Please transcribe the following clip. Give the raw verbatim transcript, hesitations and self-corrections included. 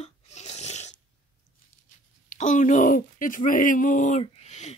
Oh no, it's raining more.